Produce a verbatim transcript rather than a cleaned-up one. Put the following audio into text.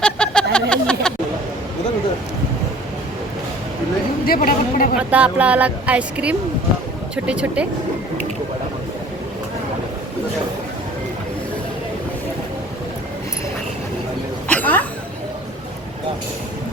दे पटापट पटापट. आता आपला आला आईस्क्रीम, छोटे छोटे.